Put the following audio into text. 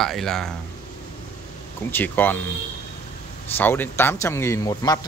Lại là cũng chỉ còn 600 đến 800 nghìn một mắt.